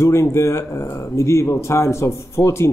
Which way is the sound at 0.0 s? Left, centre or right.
Left.